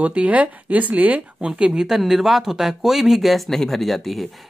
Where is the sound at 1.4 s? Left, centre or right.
Right.